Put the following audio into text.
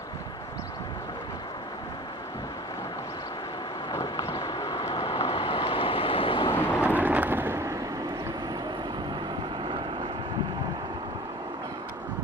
(no speech)